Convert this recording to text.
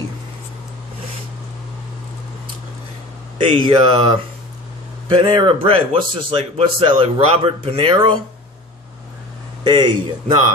Hey, Panera Bread, what's this like? What's that, like Robert Panero? Hey, nah,